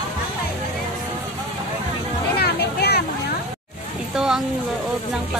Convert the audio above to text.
Ito ang loob ng